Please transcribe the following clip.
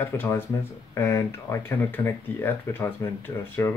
Advertisements, and I cannot connect the advertisement server.